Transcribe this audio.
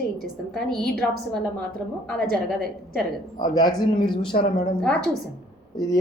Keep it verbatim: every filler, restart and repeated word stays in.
చేయించేస్తాం. కానీ ఈ డ్రాప్స్ వల్ల మాత్రము అలా జరగదు, జరగదు. ఆ వ్యాక్సిన్ మీరు చూసారా మేడం? ఆ, చూసాం. ఇది.